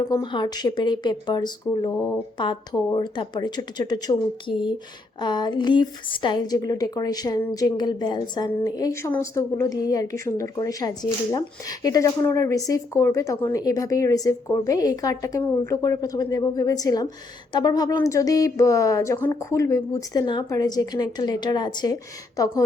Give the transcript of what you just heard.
এরকম হার্ট শেপের এই পেপারসগুলো, পাথর, তারপরে ছোটো ছোটো চুমকি, লিফ স্টাইল যেগুলো decoration, jingle bells and এই সমস্তগুলো দিয়েই আর কি সুন্দর করে সাজিয়ে দিলাম। এটা যখন ওরা রিসিভ করবে তখন এভাবেই রিসিভ করবে। এই কার্ডটাকে আমি উল্টো করে প্রথমে দেবো ভেবেছিলাম, তারপর ভাবলাম যদি যখন খুলবে বুঝতে না পারে যে এখানে একটা লেটার আছে, তখন।